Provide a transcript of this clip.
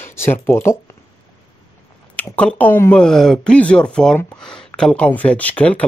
Sur poteau. وكنلقاوهم plusieurs formes، كنلقاوهم في هذا الشكل.